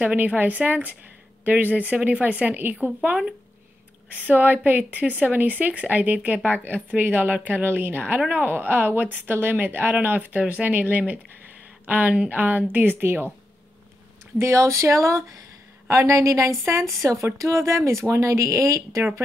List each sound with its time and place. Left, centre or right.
0.0 s speech: right
4.3 s speech: right
14.4 s a woman's voice: right
15.9 s a woman's voice: right